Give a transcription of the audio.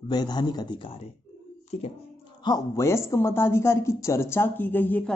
वैधानिक अधिकार है। ठीक है, हाँ, वयस्क मताधिकार की चर्चा की गई है।